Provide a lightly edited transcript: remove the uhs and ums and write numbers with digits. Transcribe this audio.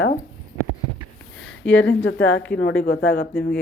Earring ಜೊತೆ ಹಾಕಿ ನೋಡಿ, ಗೊತ್ತಾಗುತ್ತೆ ನಿಮಗೆ.